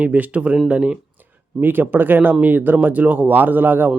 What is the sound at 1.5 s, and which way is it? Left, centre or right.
Speech, right.